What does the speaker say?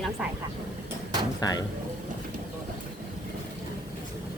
น้ำใสค่ะ น้ำใส